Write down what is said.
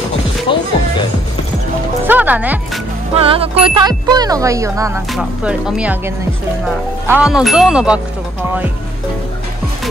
倉庫みたいな。そうだね。まあなんかこういうタイっぽいのがいいよな、なんかお土産にするなら。あの象のバッグとかかわいい。